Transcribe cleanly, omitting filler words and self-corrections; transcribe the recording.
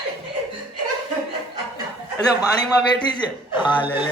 અચ્છા, પાણીમાં બેઠી છે. હા, લે લે.